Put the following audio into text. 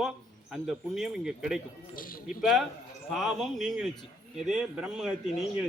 அந்த புண்ணியம் இங்கே கிடைக்கும். இப்போ பாவம் நீங்கினுச்சு, எது பிரம்மஹத்தி நீங்கினுச்சு.